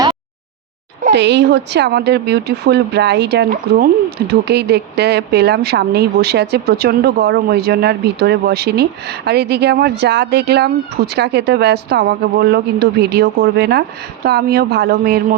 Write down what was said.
তো এই হচ্ছে আমাদের beautiful bride and groom. ঢুকেই দেখতে পেলাম সামনেই বসে আছে, প্রচণ্ড গরম ওই জন্য আর ভিতরে বসেনি। আর এদিকে আমার যা দেখলাম ফুচকা খেতে ব্যস্ত, আমাকে বলল কিন্তু ভিডিও করবে না, তো আমিও ভালো মেয়ের মতো।